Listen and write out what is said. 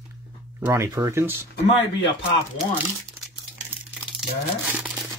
Ronnie Perkins. It might be a pop one. Yeah.